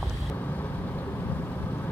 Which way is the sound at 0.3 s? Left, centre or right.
Left.